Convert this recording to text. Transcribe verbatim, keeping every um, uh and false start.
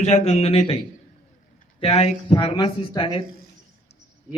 पूजा गंगनेताई, त्या एक फार्मासिस्ट आहेत.